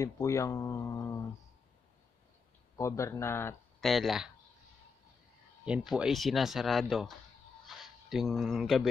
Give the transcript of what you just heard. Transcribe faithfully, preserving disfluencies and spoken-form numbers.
Din po yung cover na tela. Yan po ay sinasarado tuwing gabi.